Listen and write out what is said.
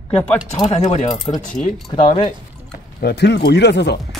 그냥 빨리 잡아다녀버려. 그렇지. 그 다음에 들고 일어서서.